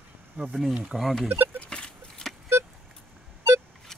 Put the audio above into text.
अब नहीं है, कहाँ गई?